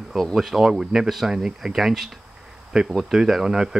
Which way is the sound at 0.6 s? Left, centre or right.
Centre.